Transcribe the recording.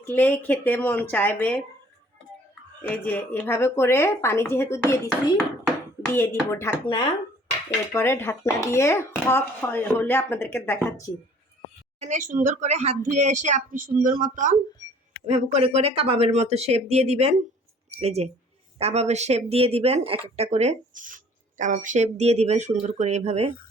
দেখলেই খেতে মন চাইবে। এই যে এভাবে করে পানি যেহেতু দিয়ে দিছি, দিয়ে দিব ঢাকনা। এরপরে ঢাকনা দিয়ে হক হলে আপনাদেরকে দেখাচ্ছি। এখানে সুন্দর করে হাত ধুয়ে এসে আপনি সুন্দর মতন এভাবে করে করে কাবাবের মতো শেপ দিয়ে দিবেন। এই যে কাবাবের শেপ দিয়ে দিবেন, এক একটা করে কাবাব শেপ দিয়ে দিবেন সুন্দর করে এভাবে।